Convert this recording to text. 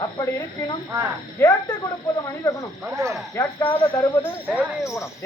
அப்படி இருப்பினும் கேட்டு கொடுப்பது மனித குணம், கேட்காத தருவது தெய்வீக குணம்.